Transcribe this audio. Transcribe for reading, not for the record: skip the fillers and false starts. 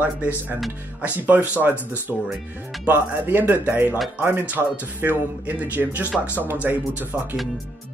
Like this, and I see both sides of the story. But at the end of the day, like, I'm entitled to film in the gym just like someone's able to fucking